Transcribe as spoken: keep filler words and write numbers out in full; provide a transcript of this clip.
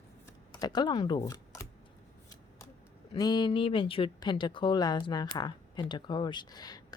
แต่ก็ลองดู นี่นี่เป็นชุด Pentacles นะคะ Pentacles.